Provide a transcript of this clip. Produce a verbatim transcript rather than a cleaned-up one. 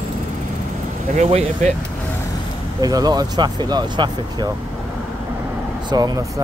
Let me wait a bit. There's a lot of traffic, a lot of traffic here. So I'm gonna.